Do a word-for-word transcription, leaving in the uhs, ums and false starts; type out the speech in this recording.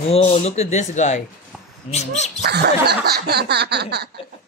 Whoa, look at this guy. Mm.